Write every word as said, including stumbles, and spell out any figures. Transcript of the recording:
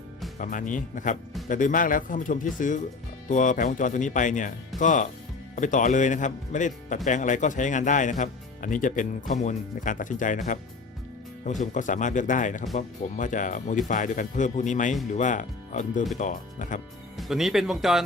ประมาณนี้นะครับ แต่โดยมากแล้วท่านผู้ชมที่ซื้อตัวแผงวงจรตัวนี้ไปเนี่ยก็เอาไปต่อเลยนะครับ ไม่ได้ตัดแปลงอะไรก็ใช้งานได้นะครับ อันนี้จะเป็นข้อมูลในการตัดสินใจนะครับ ท่านผู้ชมก็สามารถเลือกได้นะครับว่าผมว่าจะ modify โดยการเพิ่มพวกนี้ไหมหรือว่าเอาเดิมๆไปต่อนะครับ ตัวนี้เป็นวงจร